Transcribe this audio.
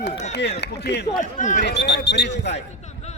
Спокійно, спокійно. Вперед шукай, вперед шукай.